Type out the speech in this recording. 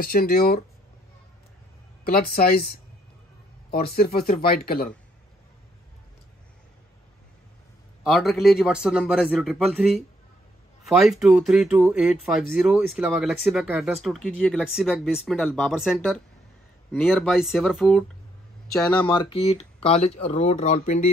Christian Dior clutch size और सिर्फ और सिर्फ white colour. Order के लिए जी व्हाट्सएप नंबर है 03335232850। इसके अलावा गैलेक्सी बैग का एड्रेस नोट कीजिए, Galaxy bag basement Al Babar centre, near by Saver food, China market, college road, Rawalpindi.